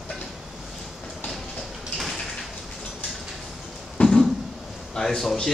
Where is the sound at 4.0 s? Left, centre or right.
Left.